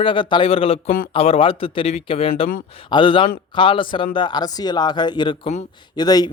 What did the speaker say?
தமிழக தலைவர்களுக்கும் அவர் வாழ்த்து தெரிவிக்க வேண்டும். அதுதான் கால சிறந்த அரசியலாக இருக்கும். இதை.